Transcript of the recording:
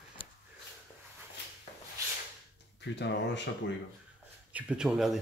Putain, alors là, chapeau les gars. Tu peux tout regarder.